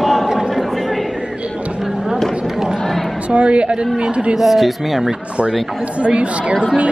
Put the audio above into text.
Sorry, I didn't mean to do that. Excuse me, I'm recording. Are you scared of me?